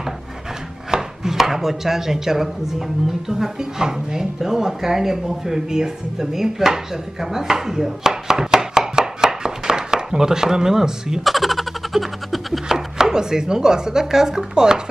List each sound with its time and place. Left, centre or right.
0.9 s chopping: centre
3.3 s speech: centre
11.2 s baby laughter: centre
12.6 s speech: centre